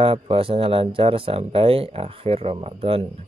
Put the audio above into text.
puasanya lancar sampai akhir Ramadan.